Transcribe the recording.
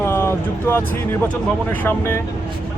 যুক্ত আছি নির্বাচন ভবনের সামনে।